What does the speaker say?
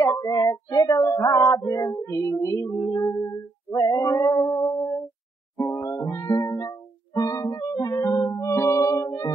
တဲ့ဖြစ်ဒုက္ခဖြင့် ဤဝဲ။